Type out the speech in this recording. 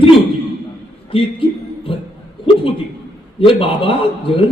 होती, ती इतकी खूप होती. म्हणजे बाबा जगन.